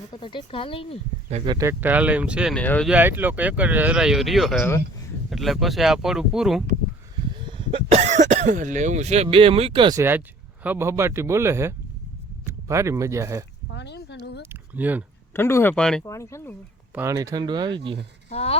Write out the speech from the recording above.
તો ટેક હાલે નહીં. નકર ટ્રેક્ટર હાલે એમ છે ને. હવે જો આટલો એક જ હરાયો રહ્યો છે હવે, એટલે પછી આ પડું પૂરું. એટલે એવું છે, બે મૂક્યા છે આજ. હબ હબાટી બોલે છે, ભારી મજા છે. પાણી એમ ઠંડુ છે. લ્યો ને, ઠંડુ છે પાણી. પાણી ઠંડુ છે. પાણી ઠંડુ આવી ગયું. હા.